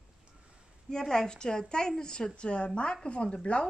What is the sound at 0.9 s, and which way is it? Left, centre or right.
A woman's voice, centre.